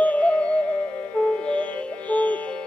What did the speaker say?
(no speech)